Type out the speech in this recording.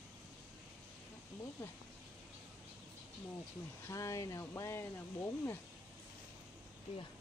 Mướp này. 1 này, 2 nè, 3 nè, 4 nè. Kia.